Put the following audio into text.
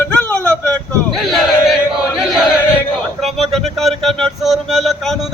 ನಿಲ್ಲಲೇಬೇಕು. ಅಕ್ರಮ ಗಣಿಗಾರಿಕೆ ನಡೆಸೋರ ಮೇಲೆ ಕಾನೂನು.